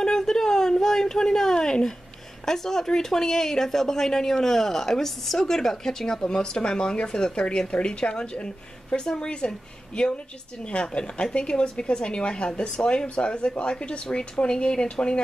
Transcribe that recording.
Of the Dawn, volume 29. I still have to read 28. I fell behind on Yona. I was so good about catching up on most of my manga for the 30 and 30 challenge, and for some reason, Yona just didn't happen. I think it was because I knew I had this volume, so I was like, well, I could just read 28 and 29.